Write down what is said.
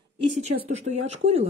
И сейчас то, что я отшкурила,